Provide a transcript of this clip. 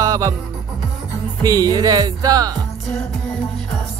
Băm phi rai čơ.